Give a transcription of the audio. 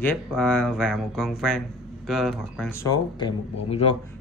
Ghép vào một con vang cơ hoặc vang số kèm một bộ micro.